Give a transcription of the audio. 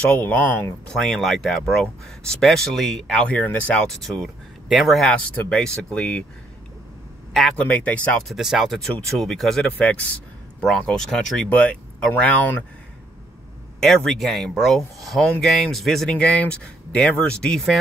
So long playing like that, bro. Especially out here in this altitude. Denver has to basically acclimate themselves to this altitude too, because it affects Broncos country. But around every game, bro, home games, visiting games, Denver's defense.